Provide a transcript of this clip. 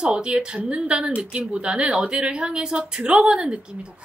어디에 닿는다는 느낌보다는 어디를 향해서 들어가는 느낌이 더.